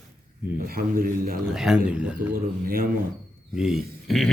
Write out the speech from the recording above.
আলহামদুলিল্লাহ, আল্লাহ আলহামদুলিল্লাহ। কত বড় নিয়ামত। জি।